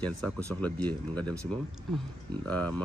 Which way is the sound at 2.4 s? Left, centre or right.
Centre.